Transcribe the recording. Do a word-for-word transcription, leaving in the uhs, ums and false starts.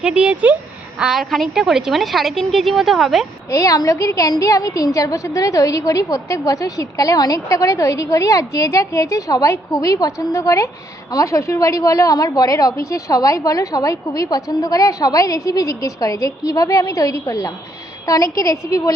দিয়েছি আর খানিকটা করেছি, মানে সাড়ে তিন কেজি মতো হবে। এই আমলকির ক্যান্ডি আমি তিন চার বছর ধরে তৈরি করি, প্রত্যেক বছর শীতকালে অনেকটা করে তৈরি করি। আর যে যা খেয়েছে সবাই খুবই পছন্দ করে। আমার শ্বশুরবাড়ি বলো, আমার বরের অফিসের সবাই বলো, সবাই খুবই পছন্দ করে। আর সবাই রেসিপি জিজ্ঞেস করে যে কীভাবে আমি তৈরি করলাম। তো অনেককে রেসিপি বলে।